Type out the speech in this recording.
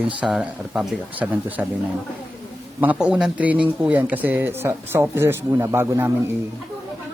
Sa Republic Act 7279. Mga paunang training po yan kasi sa officers muna bago namin.